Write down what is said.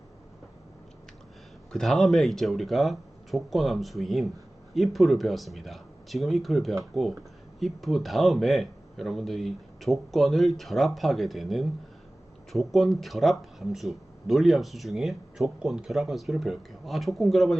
그 다음에 이제 우리가 조건 함수인 if를 배웠습니다. 지금 if를 배웠고 if 다음에 여러분들이 조건을 결합하게 되는 조건 결합 함수, 논리 함수 중에 조건 결합 함수를 배울게요. 아, 조건 결합하니까.